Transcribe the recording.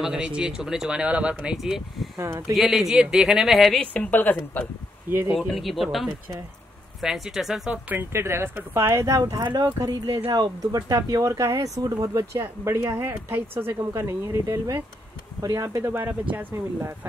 नहीं चाहिए, चुभने चुभाने वाला वर्क नहीं चाहिए। हाँ, तो ये लीजिए, देखने में हैवी, सिंपल का सिंपल। ये कॉटन की बॉटम अच्छा है, फैंसी टसल्स और प्रिंटेड रहेगा इसका। फायदा उठा लो, खरीद ले जाओ। दुपट्टा प्योर का है, सूट बहुत बढ़िया है, 2800 से कम का नहीं है रिटेल में, और यहाँ पे तो 1250 में मिल रहा है।